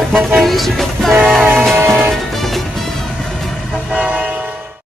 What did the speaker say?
Please you can find.